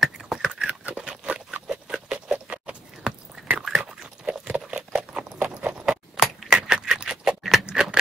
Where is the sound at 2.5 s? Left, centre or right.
Right.